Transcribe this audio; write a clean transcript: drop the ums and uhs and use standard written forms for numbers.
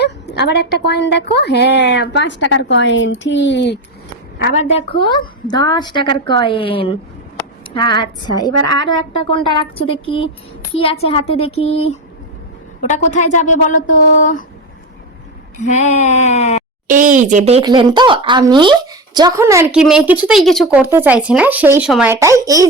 আবার একটা কয়েন দেখো, হ্যাঁ 5 টাকার কয়েন, ঠিক। আবার দেখো 10 টাকার কয়েন। আচ্ছা, এবার আরো একটা কোনটা রাখছো দেখি, কি আছে হাতে দেখি, ওটা কোথায় যাবে বলো তো? হ্যাঁ, এই যে দেখলেন তো, আমি যখন আর কি মেয়ে কিছুতেই কিছু করতে চাইছে না, সেই সময়টাই এই।